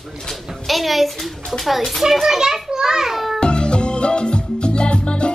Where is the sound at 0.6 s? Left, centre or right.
Centre.